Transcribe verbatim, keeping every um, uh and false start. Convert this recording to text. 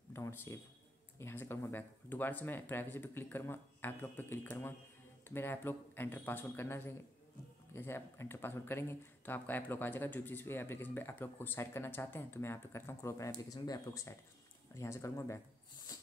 Don't save. यहाँ से करूँगा बैक। दोबारा से मैं प्राइवेसी पे क्लिक करूँगा, ऐप लॉक पे क्लिक करूँगा तो मेरा app lock enter password करना चाहिए। जैसे आप एंटर पासवर्ड करेंगे तो आपका ऐप लॉक आ जाएगा। जो जिस भी एप्लीकेशन पे ऐप लॉक को सेट करना चाहते हैं तो मैं यहाँ पे करता हूँ क्रोम एप्लीकेशन पे app lock set और यहाँ से करूँगा बैक।